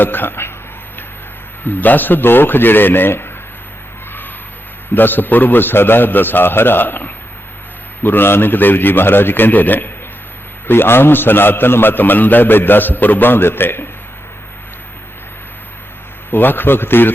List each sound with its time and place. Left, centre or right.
0.0 s a man's voice: left
1.6 s a man's voice: left
4.9 s a man's voice: left
10.7 s a man's voice: left
16.3 s a man's voice: left